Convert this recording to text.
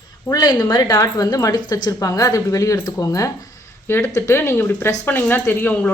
உள்ளே இந்த மாதிரி டாட் வந்து மடித்து தச்சிருப்பாங்க. அதை இப்படி வெளியே எடுத்துக்கோங்க. எடுத்துட்டு நீங்கள் இப்படி ப்ரெஸ் பண்ணிங்கன்னா தெரியும்.